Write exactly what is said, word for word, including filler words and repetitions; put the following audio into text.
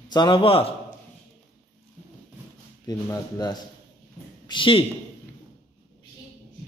Canavar. Bilmədilər. Pişik.